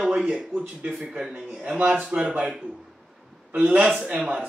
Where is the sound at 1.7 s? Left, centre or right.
Centre.